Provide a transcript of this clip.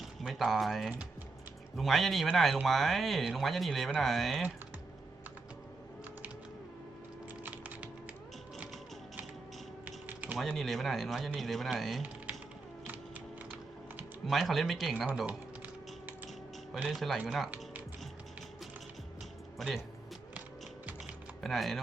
ไม่ตาย ลุงไม้จะหนีไปไหนลุงไม้ลุงไม้จะหนีเลยไปไหน ลุงไม้จะหนีเลยไปไหนลุงไม้จะหนีเลยไปไหน ไม้เขาเล่นไม่เก่งนะคอนโด ไปเล่นเสไลอยู่น่ะ มาดิ ไปไหน